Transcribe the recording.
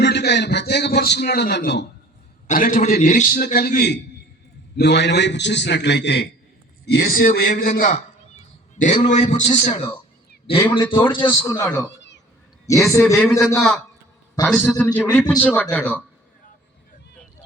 ఉండుటకు ఆయన ప్రత్యేకపరుచుకున్నాడు నన్ను అనేటువంటి నిరీక్షణ కలిగి నువ్వు ఆయన వైపు చూసినట్లయితే, యోసేపు ఏ విధంగా దేవుని వైపు చూశాడో, దేవుణ్ణి తోడు చేసుకున్నాడో, యోసేపు ఏ విధంగా పరిస్థితి నుంచి విడిపించబడ్డాడో.